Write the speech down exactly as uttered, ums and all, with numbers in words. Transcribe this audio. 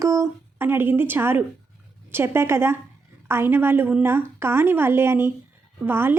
అని అడిగింది చారు. చెప్పా కదా, అయిన వాళ్ళు ఉన్నా కాని వాళ్ళే అని. వాళ్ళే.